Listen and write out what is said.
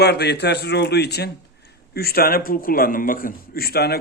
Da yetersiz olduğu için 3 tane pul kullandım bakın. 3 tane.